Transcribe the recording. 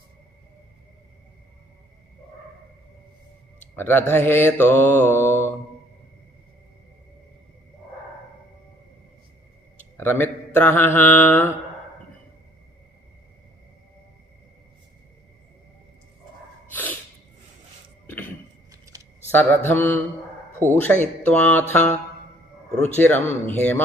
రథహేతో రమిత్రః సరథం భూషయిత్వాథ రుచిరం.